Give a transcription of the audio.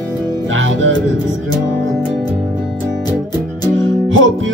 Now that it's gone, hope you.